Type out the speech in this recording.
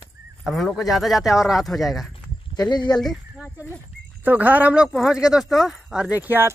अब हम लोग को जाते जाते और रात हो जाएगा। चलिए जी जल्दी। हाँ चलिए। तो घर हम लोग पहुंच गए दोस्तों। और देखिए आज।